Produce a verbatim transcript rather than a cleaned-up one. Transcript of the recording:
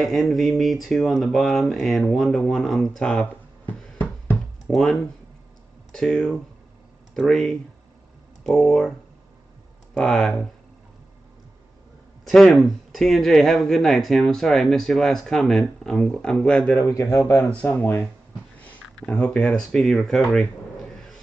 N V M E two on the bottom and one to one on the top. One, two, three, four, five. Tim, T N J, have a good night, Tim. I'm sorry I missed your last comment. I'm, I'm glad that we could help out in some way. I hope you had a speedy recovery.